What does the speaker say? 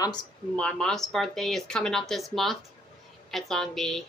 My mom's birthday is coming up this month. It's on the